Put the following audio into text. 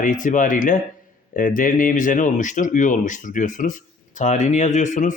İtibariyle derneğimize ne olmuştur? Üye olmuştur diyorsunuz. Tarihini yazıyorsunuz.